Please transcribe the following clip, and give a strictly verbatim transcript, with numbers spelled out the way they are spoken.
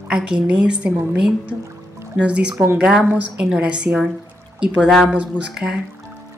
a que en este momento nos dispongamos en oración y podamos buscar.